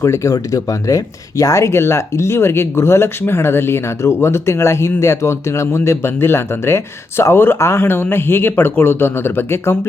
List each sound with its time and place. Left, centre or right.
0.0 s speech: left